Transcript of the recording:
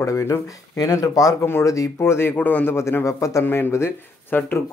வேண்டும். ஏனென்று பார்க்கும் பொழுது இப்பொழுதே கூட வந்து பார்த்திங்கன்னா வெப்பத்தன்மை என்பது சற்று.